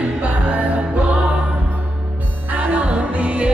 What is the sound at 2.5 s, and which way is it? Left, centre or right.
Music, right.